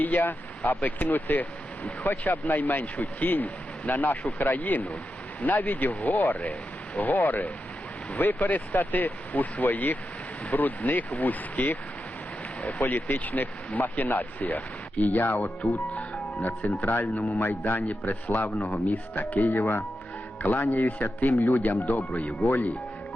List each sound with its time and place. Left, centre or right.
0.0 s speech: left
20.7 s speech: left